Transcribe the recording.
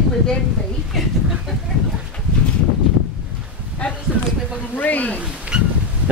With envy. Absolute greed.